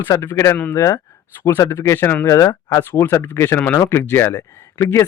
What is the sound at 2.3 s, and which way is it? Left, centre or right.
A man's voice, left.